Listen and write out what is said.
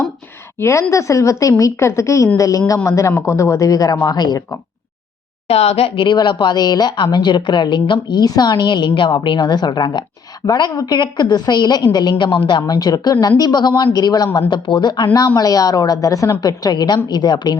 இழந்த செல்வத்தை மீட்கிறதுக்கு இந்த லிங்கம் வந்து நமக்கு வந்து உதவிகரமாக இருக்கும். கிரிவல பாதையில் அமைஞ்சிருக்கிற லிங்கம் ஈசானிய லிங்கம் அப்படின்னு வந்து சொல்கிறாங்க. வடகிழக்கு திசையில் இந்த லிங்கம் வந்து அமைஞ்சிருக்கு. நந்தி பகவான் கிரிவலம் வந்த போது அண்ணாமலையாரோட தரிசனம் பெற்ற இடம் இது அப்படின்னு.